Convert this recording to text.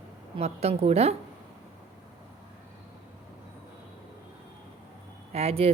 మొత్తం కూడా యాడ్.